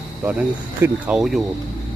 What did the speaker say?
ตอนนั้นขึ้นเขาอยู่